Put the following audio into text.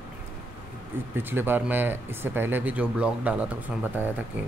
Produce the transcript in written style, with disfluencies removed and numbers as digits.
पिछले बार मैं इससे पहले भी जो ब्लॉग डाला था उसमें बताया था कि।